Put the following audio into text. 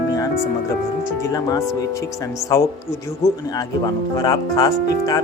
દરમિયાન સમગ્ર ભરૂચ જિલ્લામાં સ્વૈચ્છિક સંસ્થાઓ, ઉદ્યોગો અને આગેવાનો દ્વારા ખાસ ઇફતાર.